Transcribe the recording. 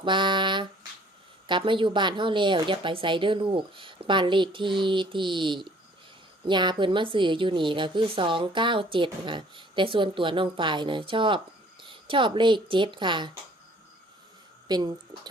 ว่า กลับมาอยู่บ้านเฮาแล้วอย่าไปไสเด้อลูกบ้านเลขที่ที่ ยาเพิ่นมาซื้ออยู่นี่ก็คือ297ค่ะ แต่ส่วนตัวน้องปายนะชอบเลข7ค่ะ เป็น